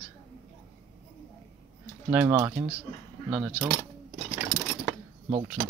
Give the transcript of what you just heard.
No markings, none at all. Molten.